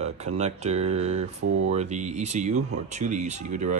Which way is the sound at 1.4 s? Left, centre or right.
Right.